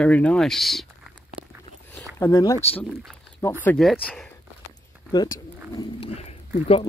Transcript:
Very nice. And then let's not forget that we've got